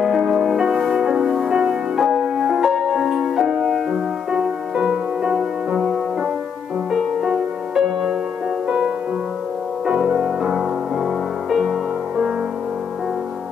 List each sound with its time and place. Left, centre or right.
0.0 s music: centre
4.7 s music: centre
8.6 s music: right